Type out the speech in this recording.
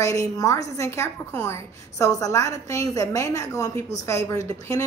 Mars is in Capricorn. So it's a lot of things that may not go in people's favor depending